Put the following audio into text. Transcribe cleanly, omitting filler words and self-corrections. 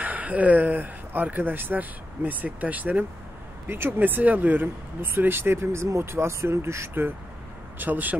Arkadaşlar, meslektaşlarım, birçok mesaj alıyorum. Bu süreçte hepimizin motivasyonu düştü.